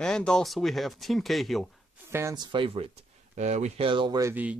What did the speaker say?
And also we have Tim Cahill, fans' favorite. We had already